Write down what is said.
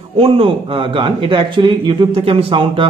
অন্য গান। এটা অ্যাকচুয়ালি ইউটিউব থেকে আমি সাউন্ডটা।